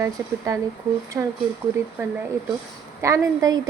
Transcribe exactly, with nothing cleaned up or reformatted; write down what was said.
पिठाने खूप छान कुरकुरीतपणा येतो. त्यानंतर इथे.